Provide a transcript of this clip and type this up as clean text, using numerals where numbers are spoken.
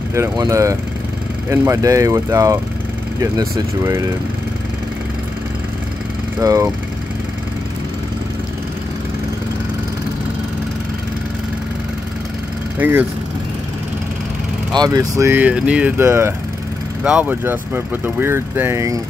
Didn't want to end my day without getting this situated. So I think it's obviously it needed the valve adjustment, but the weird thing